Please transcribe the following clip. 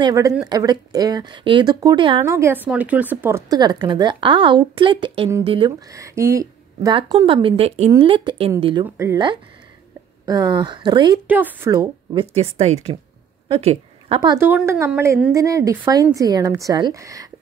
എവിടെ ഏത് കൂടെയാണോ gas molecules പുറത്ത് കിടക്കുന്നത്, ആ ഔട്ട്ലെറ്റ് എൻഡിലും ഈ വാക്വം പമ്പിന്റെ ഇൻലെറ്റ് എൻഡിലും ഉള്ള rate of flow വ്യത്യസ്തമായിരിക്കും. Okay, അപ്പോൾ അതുകൊണ്ട് നമ്മൾ എന്തിനെ ഡിഫൈൻ ചെയ്യണം വെച്ചാൽ,